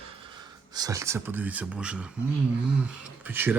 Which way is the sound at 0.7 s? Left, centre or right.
Centre.